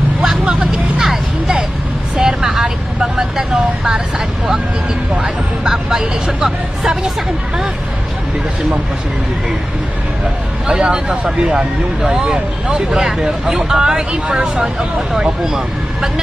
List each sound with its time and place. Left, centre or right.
0.2 s vehicle: centre
5.1 s music: centre
6.8 s speech: centre
10.7 s speech: centre